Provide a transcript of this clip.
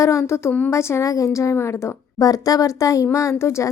ಅಂತೂ ತುಂಬ ಚೆನ್ನಾಗಿ ಎಂಜಾಯ್ ಮಾಡ್ದೋ. ಬರ್ತಾ ಬರ್ತಾ ಹಿಮ ಅಂತೂ ಜಾಸ್ತಿ.